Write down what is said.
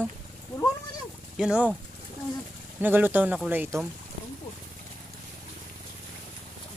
Wala nga yan. Yun oh. Nagalutaw na kulay itom.